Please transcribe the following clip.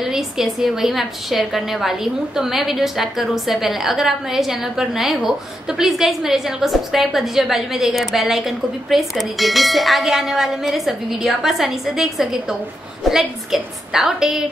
Jewelleries कैसी है वही मैं आपसे शेयर करने वाली हूँ। तो मैं वीडियो स्टार्ट करूँ उससे पहले अगर आप मेरे चैनल पर नए हो तो प्लीज़ गाइस मेरे चैनल को सब्सक्राइब कर दीजिए और बाजू में दिए गए बेल आइकन को भी प्रेस कर दीजिए, जिससे आगे आने वाले मेरे सभी वीडियो आप आसानी से देख सके। तो let's get started.